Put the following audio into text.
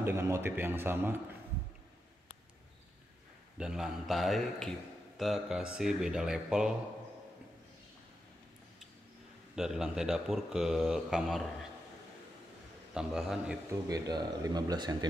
Dengan motif yang sama. Dan lantai kita kasih beda level dari lantai dapur ke kamar tambahan itu beda 15 cm.